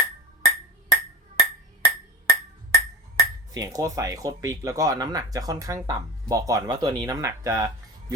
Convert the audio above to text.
เสียงโคตรใสโคตรปิ๊ก แล้วก็น้ำหนักจะค่อนข้างต่ำบอกก่อนว่าตัวนี้น้ำหนักจะ